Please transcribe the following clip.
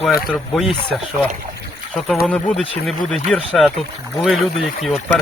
Боїшся, що то воно буде чи не буде гірше. А тут були люди, які от.